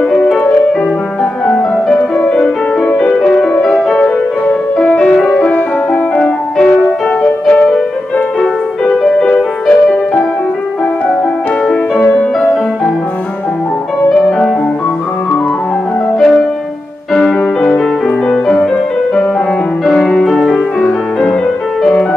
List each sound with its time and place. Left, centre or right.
2.0 s music: left
3.6 s music: centre
6.1 s music: left
6.8 s music: left
8.9 s music: centre
16.2 s music: centre
20.1 s music: centre
20.8 s music: centre